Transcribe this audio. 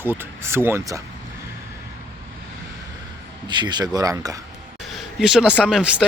Wschód słońca dzisiejszego ranka. Jeszcze na samym wstępie.